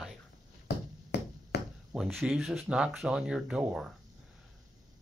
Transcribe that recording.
When Jesus knocks on your door,